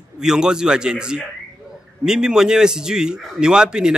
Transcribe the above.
Viongozi wa Gen Z. Mimi mwenyewe sijui ni wapi nina.